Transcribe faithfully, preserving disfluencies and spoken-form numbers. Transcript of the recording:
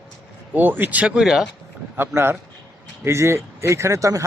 ও ইচ্ছা কইরা আপনার এই যে এইখানে তো আমি।